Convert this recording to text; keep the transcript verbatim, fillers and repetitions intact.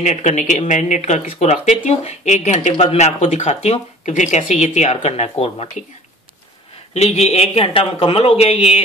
Marinate करने के marinate करके इसको रख देती हूँ। एक घंटे बाद मैं आपको दिखाती हूँ कि फिर कैसे ये तैयार करना है कोरमा, ठीक है। लीजिए एक घंटा मुकम्मल हो गया ये।